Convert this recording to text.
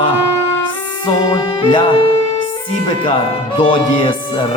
Соль, ля, сі бекар, до дієз,